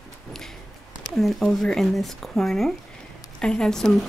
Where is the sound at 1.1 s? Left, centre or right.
Centre.